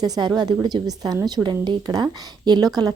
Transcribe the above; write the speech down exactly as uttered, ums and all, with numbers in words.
చేశారు, అది కూడా చూపిస్తాను చూడండి. ఇక్కడ ఎల్లో కలర్.